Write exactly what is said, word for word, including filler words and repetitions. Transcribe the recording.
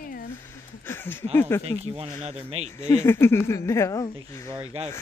I don't think you want another mate, do you? No. I think you've already got a